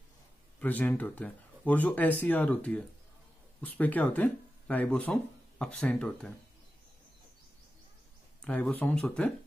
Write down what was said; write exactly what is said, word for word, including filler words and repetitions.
Present होते हैं। और जो S E R होती है उस पर क्या होते हैं, राइबोसोम अब्सेंट होते हैं, राइबोसोम्स होते हैं।